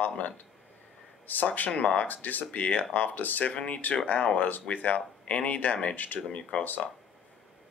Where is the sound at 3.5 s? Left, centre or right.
Left.